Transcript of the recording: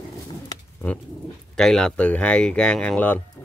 Cây là từ 2 gang ăn lên.